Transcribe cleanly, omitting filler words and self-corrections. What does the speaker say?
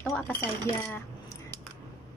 Apa saja.